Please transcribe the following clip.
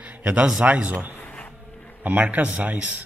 É da Zeiss, ó. A marca Zeiss.